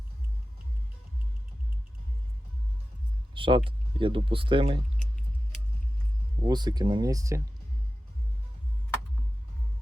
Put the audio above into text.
Шат є допустимий. Вусики на місці.